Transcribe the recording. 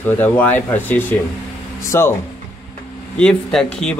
To the right position. So if the key.